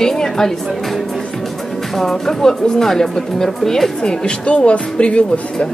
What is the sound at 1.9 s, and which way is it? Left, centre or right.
Speech, centre.